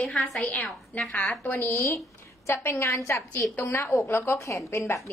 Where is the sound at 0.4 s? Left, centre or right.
Left.